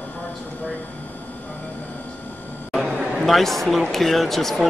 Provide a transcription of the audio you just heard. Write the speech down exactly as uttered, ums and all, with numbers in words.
Our hearts are breaking. I know that. Nice little kid, just full.